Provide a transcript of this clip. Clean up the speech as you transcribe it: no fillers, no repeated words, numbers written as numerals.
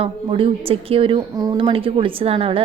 മുടി ഉച്ചയ്ക്ക് ഒരു 3 മണിക്ക് കുളിച്ചതാണ് അവൾ.